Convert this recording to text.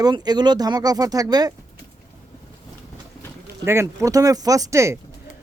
এবং এগুলো ধামাকা অফার থাকবে। দেখেন, প্রথমে ফার্স্টে।